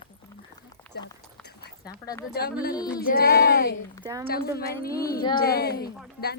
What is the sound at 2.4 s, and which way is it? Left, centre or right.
Speech, left.